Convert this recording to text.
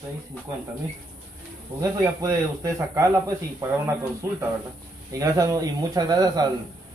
650 mil. Con eso ya puede usted sacarla, pues, y pagar una consulta, ¿verdad? Y gracias, y muchas gracias al